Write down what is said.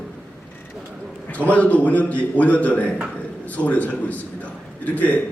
저마저도 5년 전에 서울에 살고 있습니다. 이렇게.